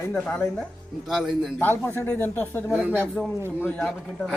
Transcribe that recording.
అయిందా? తాళైందా? తాళైందండి. తాల్ పర్సెంటేజ్ ఎంత వస్తుంది మనకి మాక్సిమం ఇప్పుడు 50 క్వింటాల్?